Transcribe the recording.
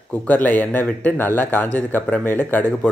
குக்கரில் எண்ணெய் விட்டு நல்லா காஞ்சதுக்கு அப்புறமேலு கடுகு.